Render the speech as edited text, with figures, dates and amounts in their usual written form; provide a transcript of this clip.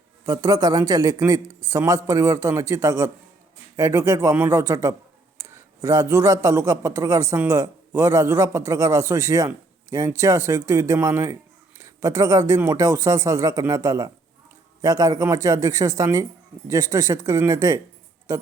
पत्रकारांच्या लेखणीत समाज परिवर्तनाची ताकद, ॲडव्होकेट वामनराव चटप. राजुरा तालुका पत्रकार संघ व राजुरा पत्रकार असोसिएशन यांच्या संयुक्त विद्यमाने पत्रकार दिन मोठ्या उत्साहात साजरा करण्यात आला. या कार्यक्रमाच्या अध्यक्षस्थानी ज्येष्ठ शेतकरी नेते.